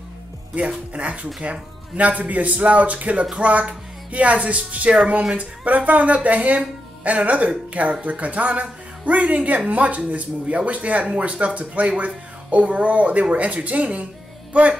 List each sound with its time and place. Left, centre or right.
0.6 s speech: right
14.5 s music: right